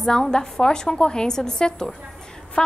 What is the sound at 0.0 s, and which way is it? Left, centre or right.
A woman's voice, centre.